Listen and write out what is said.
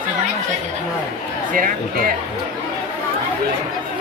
Será que